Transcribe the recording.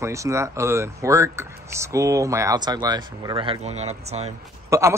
Explanation to that other than work, school, my outside life, and whatever I had going on at the time. But I'm gonna